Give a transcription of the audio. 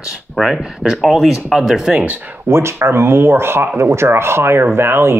Right? There's all these other things which are more hot, which are a higher value.